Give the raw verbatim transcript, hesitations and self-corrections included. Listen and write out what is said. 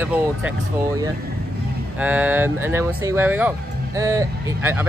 Vortex for you. Um, and then we'll see where we go. Uh, I've